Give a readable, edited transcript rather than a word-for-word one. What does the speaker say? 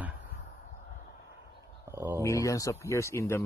Oh. Millions of years in the